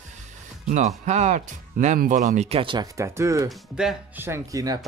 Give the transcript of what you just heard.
Na, hát nem valami kecsegtető, de senki ne